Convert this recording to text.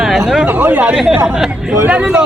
Ano? Oh, yari na. Lalo na.